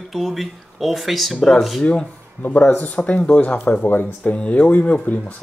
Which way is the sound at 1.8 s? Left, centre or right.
Left.